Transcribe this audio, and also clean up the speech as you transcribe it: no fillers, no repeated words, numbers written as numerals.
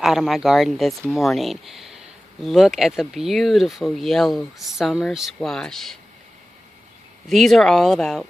Out of my garden this morning. Look at the beautiful yellow summer squash. These are all about